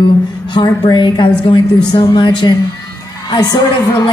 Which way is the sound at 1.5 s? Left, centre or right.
Left.